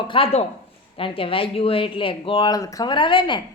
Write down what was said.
ખાધો, કારણ કે વાગ્યું હોય એટલે ગોળ ખવડાવે ને.